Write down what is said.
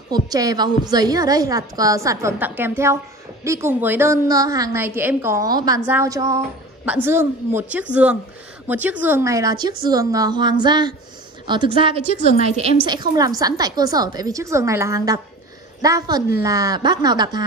Hộp chè và hộp giấy ở đây là sản phẩm tặng kèm theo. Đi cùng với đơn hàng này thì em có bàn giao cho bạn Dương một chiếc giường. Một chiếc giường này là chiếc giường hoàng gia. Thực ra cái chiếc giường này thì em sẽ không làm sẵn tại cơ sở, tại vì chiếc giường này là hàng đặt. Đa phần là bác nào đặt hàng.